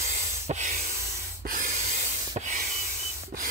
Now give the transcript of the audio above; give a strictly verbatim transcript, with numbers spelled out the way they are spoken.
(no speech)